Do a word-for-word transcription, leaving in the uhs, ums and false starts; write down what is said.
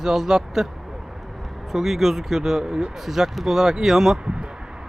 Bizi aldattı. Çok iyi gözüküyordu. Sıcaklık olarak iyi ama.